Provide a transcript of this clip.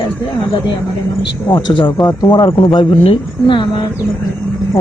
আছে, আমার দাদি আমাকে মানুষ করে। আচ্ছা যাক, আর তোমার আর কোনো ভাই বোন নেই? না, আমার আর কোনো ভাই বোন নেই।